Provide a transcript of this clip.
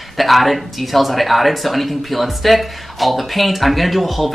The added details that I added, so anything peel and stick, all the paint. I'm gonna do a whole